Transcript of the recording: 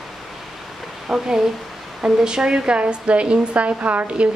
Okay, and to show you guys the inside part, you